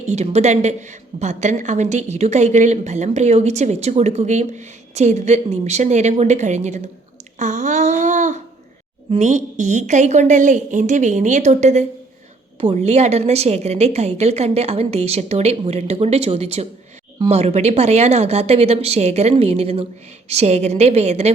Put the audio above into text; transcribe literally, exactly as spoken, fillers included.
ഇരുമ്പ് ദണ്ട് ഭദ്രൻ അവന്റെ ഇരു കൈകളിൽ ബലം പ്രയോഗിച്ച് വെച്ചു കൊടുക്കുകയും ചെയ്തത് നിമിഷ നേരം കൊണ്ട് കഴിഞ്ഞിരുന്നു. ആ, നീ ഈ കൈ കൊണ്ടല്ലേ എന്റെ വേണിയെ തൊട്ടത്? പൊള്ളി അടർന്ന ശേഖരന്റെ കൈകൾ കണ്ട് അവൻ ദേഷ്യത്തോടെ മുരണ്ടുകൊണ്ട് ചോദിച്ചു. മറുപടി പറയാനാകാത്ത വിധം ശേഖരൻ വീണിരുന്നു. ശേഖരന്റെ വേദന.